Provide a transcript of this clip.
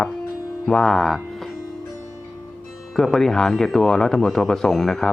ว่า เกิดปาฏิหาริย์แก่ตัวร้อยตำรวจโทประสงค์นะครับ